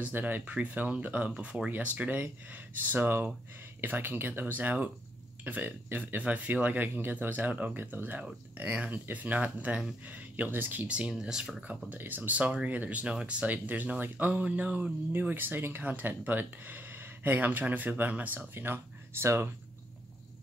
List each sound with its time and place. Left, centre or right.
0.0 s speech: right
10.9 s speech: centre
11.9 s speech: right